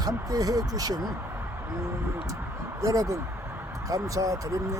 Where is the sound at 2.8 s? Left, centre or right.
Right.